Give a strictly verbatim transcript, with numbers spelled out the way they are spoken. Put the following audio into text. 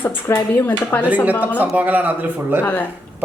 Subscribe ചെയ്യും. ഇങ്ങനത്തെ പല അതിൽ ഇങ്ങനത്തെ സംഭവങ്ങളും. സംഭവങ്ങളാണ് അതിൽ ഫുള്ള്. അതെ.